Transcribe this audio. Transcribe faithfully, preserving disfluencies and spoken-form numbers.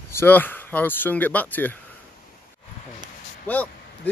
So I'll soon get back to you. Well,